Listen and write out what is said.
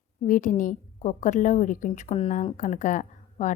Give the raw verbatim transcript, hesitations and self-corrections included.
వీటిని కుక్కర్లో ఉడికించుకున్నాం కనుక.